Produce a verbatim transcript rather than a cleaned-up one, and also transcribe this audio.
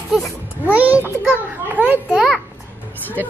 Just where to go put that? See the